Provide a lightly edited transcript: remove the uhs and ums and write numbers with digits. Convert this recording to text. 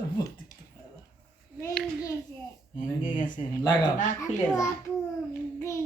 ভেঙে গেছে। ভেঙে লাগাও। না খুলে যায়।